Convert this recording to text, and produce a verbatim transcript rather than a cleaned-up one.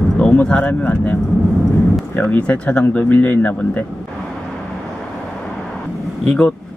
너무 사람이 많네요. 여기 세차장도 밀려있나 본데. 이곳.